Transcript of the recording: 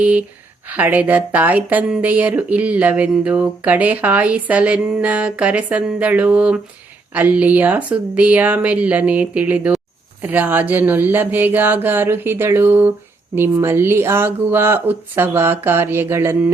ಹಡೆದ ತಾಯ್ ತಂದೆಯರು ಇಲ್ಲವೆಂದು ಕಡೆ ಹಾಯಿಸಲೆನ್ನ ಕರೆಸಂದಳು. ಅಲ್ಲಿಯ ಸುದ್ದಿಯ ಮೆಲ್ಲನೆ ತಿಳಿದು ರಾಜನೊಲ್ಲಭೆಗಾಗರುಹಿದಳು. ನಿಮ್ಮಲ್ಲಿ ಆಗುವ ಉತ್ಸವ ಕಾರ್ಯಗಳನ್ನು.